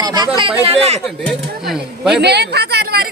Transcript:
Pipe లేదండి.